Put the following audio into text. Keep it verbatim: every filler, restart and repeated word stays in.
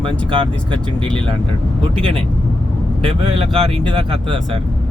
మంచి కార్ తీసుకొచ్చిండు ఢిల్లీలో అంటాడు. ఉట్టిగానే డెబ్బై వేల కారు ఇంటి దాకా వస్తుందా సార్?